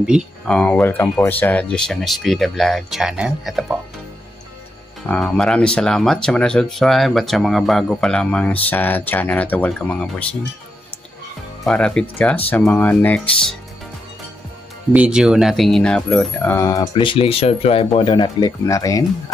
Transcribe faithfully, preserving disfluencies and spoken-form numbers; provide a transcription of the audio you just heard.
Uh, welcome po sa Jason Espida Vlog Channel. Ito po. Uh, maraming salamat sa mga subscribe at sa mga bago pa lamang sa channel na ito. Welcome mga bossing. Para pit ka sa mga next video nating ina-upload. Uh, please like, subscribe button at click mo na rin.